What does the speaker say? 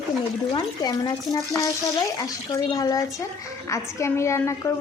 Everyone, কেমন আছেন আপনারা সবাই? আশা করি ভালো আছেন। আজকে আমি রান্না করব।